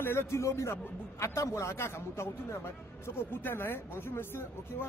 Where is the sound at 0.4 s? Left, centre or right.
Left.